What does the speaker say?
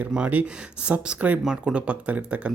ಮಾಡಿ, ಸಬ್ಸ್ಕ್ರೈಬ್ ಮಾಡಿಕೊಂಡು ಪಕ್ಕದಲ್ಲಿರ್ತಕ್ಕಂಥ.